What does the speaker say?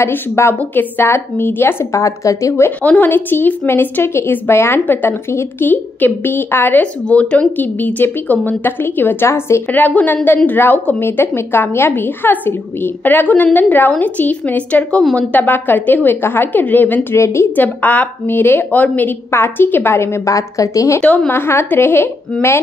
हरीश बाबू के साथ मीडिया से बात करते हुए उन्होंने चीफ मिनिस्टर के इस बयान पर तनकीद की कि बीआरएस वोटों की बीजेपी को मुंतकली की वजह से रघुनंदन राव को मेदक में कामयाबी हासिल हुई। रघुनंदन राव ने चीफ मिनिस्टर को मुंतबा करते हुए कहा कि रेवंत रेड्डी, जब आप मेरे और मेरी पार्टी के बारे में बात करते हैं तो महात रहे, मैं।